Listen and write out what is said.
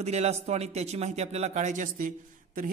दिलेला असतो आणि त्याची माहिती आपल्याला काढायची असते. तर हे.